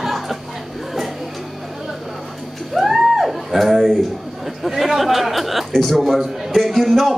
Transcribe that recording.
Hey. It's almost... Get your knob.